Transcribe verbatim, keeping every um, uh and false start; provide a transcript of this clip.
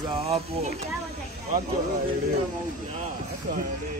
Hapo watu wanaelewa.